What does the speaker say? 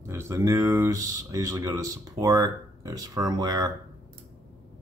There's the news. I usually go to support. There's firmware.